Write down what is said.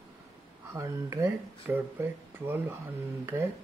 100 divided by 1200.